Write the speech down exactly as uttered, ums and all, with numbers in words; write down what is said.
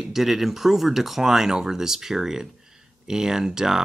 Did it improve or decline over this period? And uh,